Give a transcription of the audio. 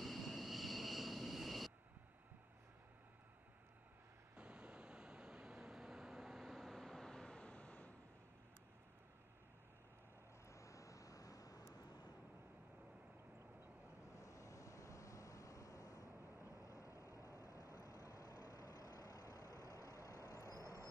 (no speech)